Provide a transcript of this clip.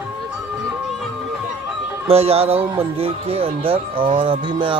मैं जा रहा हूँ मंदिर के अंदर और अभी मैं।